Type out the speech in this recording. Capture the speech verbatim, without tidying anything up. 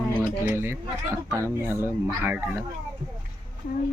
वाजलेले. आता आम्ही आलो महाडला.